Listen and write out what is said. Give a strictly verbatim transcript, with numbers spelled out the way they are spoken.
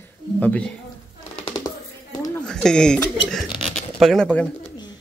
भाभी जी पकड़ना पकड़ना।